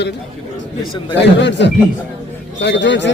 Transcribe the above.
Please.